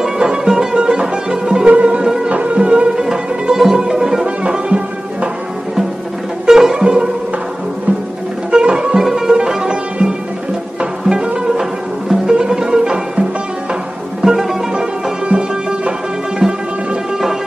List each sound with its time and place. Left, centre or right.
0.0 s music: centre
1.7 s music: right
2.2 s music: right
2.5 s music: right
3.0 s music: centre
4.4 s music: right
6.4 s music: centre
8.5 s music: right
8.9 s music: centre
10.8 s music: right
14.2 s music: centre
15.2 s music: right